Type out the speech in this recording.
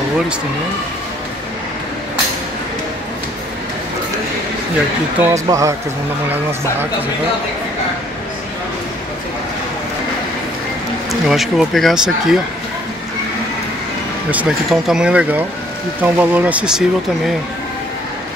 Valores também. E aqui estão as barracas, vamos dar uma olhada nas barracas agora. Eu acho que eu vou pegar essa aqui, ó. Essa daqui tá um tamanho legal e tá um valor acessível também, ó.